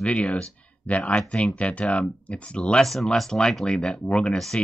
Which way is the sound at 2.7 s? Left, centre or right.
Centre.